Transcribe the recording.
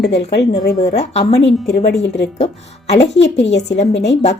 வேண்டுதல்கள் நிறைவேற அம்மனின் திருவடியில் இருக்கும் அழகிய பெரிய சிலம்பினை.